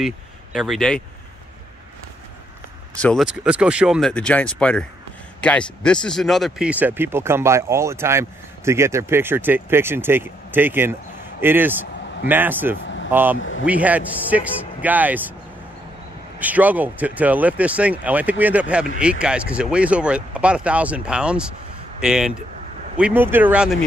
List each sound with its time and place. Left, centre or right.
0.0 s speech: centre
3.0 s speech: centre
12.8 s vehicle: left
13.1 s speech: centre
16.3 s speech: centre